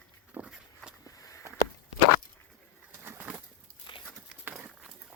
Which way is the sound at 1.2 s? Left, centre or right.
Left.